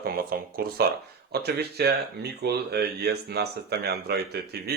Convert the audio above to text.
Pomocą kursora. Oczywiście Mecool jest na systemie Android TV.